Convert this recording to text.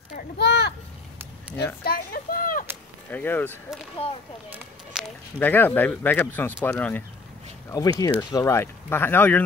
Starting to pop. Yeah. It's starting to pop. There it goes. There's a car coming. Okay. Back up, baby. Back up. It's going to splatter on you. Over here to the right. Behind. No, you're in